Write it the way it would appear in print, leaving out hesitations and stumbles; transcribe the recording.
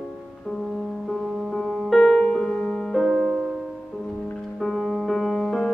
(no speech)